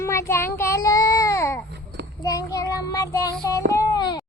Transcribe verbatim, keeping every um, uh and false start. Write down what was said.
అమ్మ జాంకాయలు, జాంకాయలు అమ్మ జాంకాయలు.